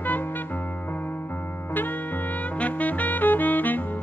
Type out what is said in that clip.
(no speech)